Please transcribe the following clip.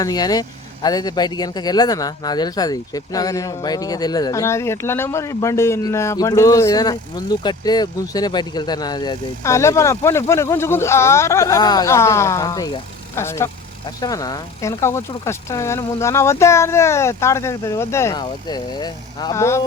కానీ అదైతే బయటికి వెనకకి వెళ్ళదన్నా, నాకు తెలుసు అది. చెప్పినా కానీ నేను బయటికి అయితే వెళ్ళదు అది. అన్న, అది ఎట్లనే మరి బండి బండి ఇప్పుడు ఏదైనా ముందు కట్టే గుంజుతూనే బయటికి వెళ్తాను అది. లేపనా, పోనీ పోనీ, గుంజు గుంజు. ఆ, రా, రా, రా. అంతే ఇక. కష్టం. కష్టమన్నా. వెనక కూర్చుడు కష్టమే కానీ ముందు అన్న వద్దే, అదే తాడు తెగుతుంది, వద్దే. వద్దే. అబ్బో.